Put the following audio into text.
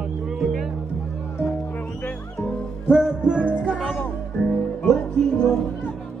Purple sky waking up.